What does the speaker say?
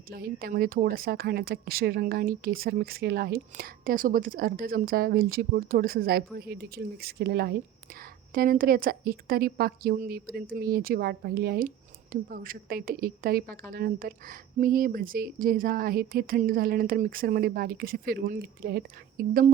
आहे. त्यामध्ये थोडासा खाण्याचा केशरी रंग आणि केसर मिक्स केला आहे. त्यासोबतच अर्धा चमचा वेलची पूड, थोडंसं जायफळ हे देखील मिक्स केलेलं आहे. त्यानंतर याचा एक तारी पाक येऊन देईपर्यंत मी याची वाट पाहिली आहे. तुम्ही पाहू शकता इथे एक तारी पाक आल्यानंतर मी हे भजे जे आहेत ते थंड झाल्यानंतर मिक्सरमध्ये बारीक असे फिरवून घेतले आहेत. एकदम.